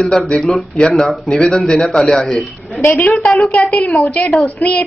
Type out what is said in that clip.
तहसीलदार देगलूर यांना निवेदन देण्यात आले आहे. देगलूर तालुक्यातील मौजे ढोसणी.